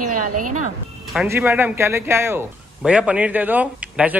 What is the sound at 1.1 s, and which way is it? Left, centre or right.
A woman's voice, centre.